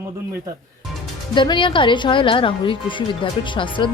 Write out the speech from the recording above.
मधून मिळतात. दरम्यान या कार्यशाळेला राहुरी कृषी विद्यापीठ शास्त्रज्ञ.